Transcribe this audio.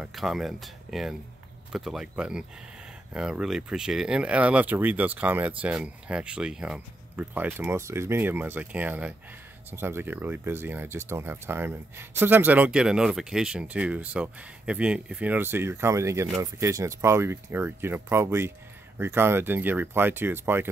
comment and put the like button. Really appreciate it. And I love to read those comments and actually reply to as many of them as I can. Sometimes I get really busy and I just don't have time, and sometimes I don't get a notification too. So if you notice that your comment didn't get a notification, it's probably, or you know, probably, or your comment didn't get replied to, it's probably because